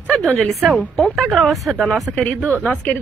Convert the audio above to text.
Sabe de onde eles são? Ponta Grossa, da nosso querido.